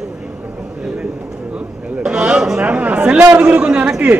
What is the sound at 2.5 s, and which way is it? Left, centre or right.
A man's voice, right.